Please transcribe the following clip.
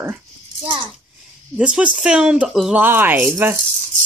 Yeah. This was filmed live.